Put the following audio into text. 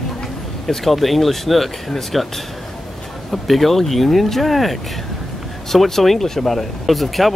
It's called the English Nook, and it's got a big old Union Jack. So what's so English about it? Those of cowboy.